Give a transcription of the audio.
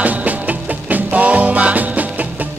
Oh my.